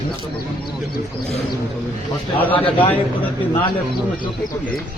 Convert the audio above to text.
गाय परत ते नाल्या पूर्ण चौक.